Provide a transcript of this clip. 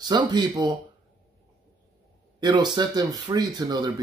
Some people, it'll set them free to know they're